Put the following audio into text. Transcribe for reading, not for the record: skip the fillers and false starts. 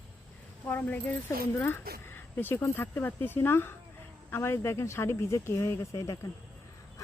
গরম লেগে গেছে বন্ধুরা, বেশিক্ষণ থাকতে পারতেছি না। আমার এই দেখেন শাড়ি ভিজে কি হয়ে গেছে, এই দেখেন।